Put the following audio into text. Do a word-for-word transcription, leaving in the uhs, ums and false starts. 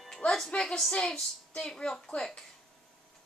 Let's make a save state real quick.